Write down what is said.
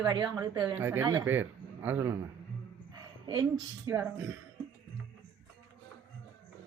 வடிவம் உங்களுக்கு தேவையான அதுக்கு என்ன பேர் அதை சொல்லுங்க. எஞ்சி வரும்.